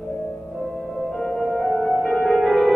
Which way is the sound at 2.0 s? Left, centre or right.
Left.